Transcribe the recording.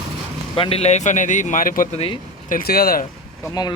బండి లైఫ్ అనేది మారిపోతుంది, తెలుసు కదా ఖమ్మంలో.